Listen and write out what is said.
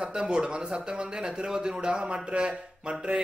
சத்தம் போடும். அந்த சத்தம் வந்து என்ன திரவத்தினூடாக மற்ற மற்ற